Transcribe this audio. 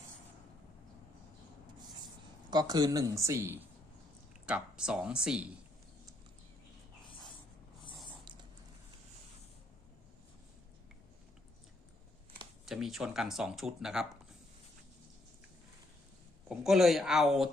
ก็คือ 14 กับ 24 จะมีชนกัน 2 ชุดนะครับ ผมก็เลยเอา